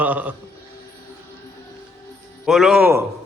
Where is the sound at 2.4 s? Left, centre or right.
Centre.